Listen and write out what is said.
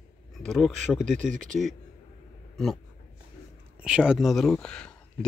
دروك choc détecté non. شا عندنا دروك؟